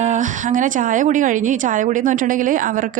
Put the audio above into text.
അങ്ങനെ ചായ കുടി കഴിഞ്ഞ്, ചായ കുടി എന്ന് പറഞ്ഞിട്ടുണ്ടെങ്കിൽ അവർക്ക്.